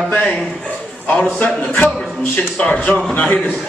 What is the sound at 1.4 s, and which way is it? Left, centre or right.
Speech, left.